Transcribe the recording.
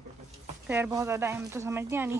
खैर बहुत ज़्यादा है, तो समझ नहीं आनी।